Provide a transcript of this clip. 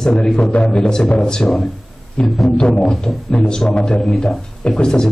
Da ricordarvi la separazione, il punto morto nella sua maternità. E questa